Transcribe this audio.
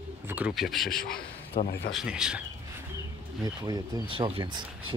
W grupie przyszła. To najważniejsze. Nie pojedynczo, więc się